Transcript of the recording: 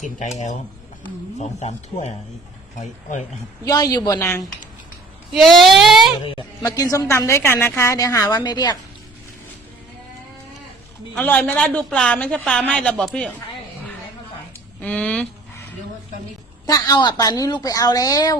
กินไก่แอล สองสามถ้วยอะหอยเอ้ย ย่อยอยู่บ่นาง เย้ มากินส้มตำด้วยกันนะคะ เดี๋ยวหาว่าไม่เรียก อร่อยไหมล่ะดูปลาไม่ใช่ปลาไหมเราบอกพี่ ถ้าเอาอ่ะป่านนี้ลูกไปเอาแล้ว